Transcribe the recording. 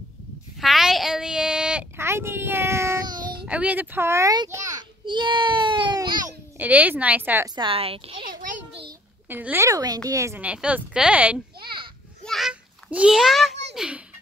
Hi, Elliot. Hi, Lydia. Hi. Are we at the park? Yeah. Yay! So nice. It is nice outside. And it's windy. And a little windy, isn't it? It feels good. Yeah. Yeah. Yeah?